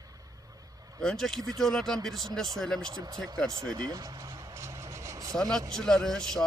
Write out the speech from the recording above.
Önceki videolardan birisinde söylemiştim, tekrar söyleyeyim. Sanatçıları,